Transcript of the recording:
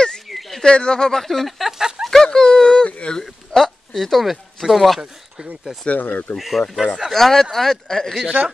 Putain, il y a des enfants partout. Coucou. Ah, il est tombé. C'est pas moi. Présente ta sœur comme quoi. Voilà. Arrête, arrête. Richard.